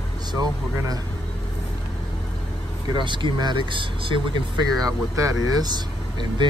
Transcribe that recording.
So we're gonna get our schematics, see if we can figure out what that is, and then